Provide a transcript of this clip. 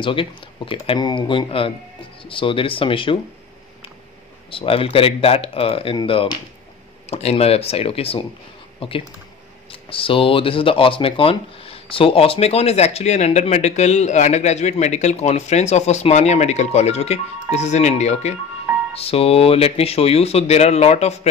Okay, I'm going, so there is some issue, so I will correct that in my website, okay, soon. Okay, so this is the osmecon. So osmecon is actually an undergraduate medical conference of Osmania Medical College. Okay, this is in India. Okay, so let me show you. So there are a lot of